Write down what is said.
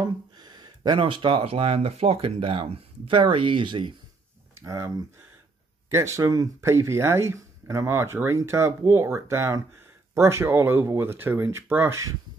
Then I started laying the flocking down. Very easy. Get some PVA in a margarine tub, water it down, brush it all over with a 2-inch brush.